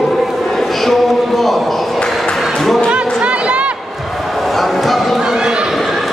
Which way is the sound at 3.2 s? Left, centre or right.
Right.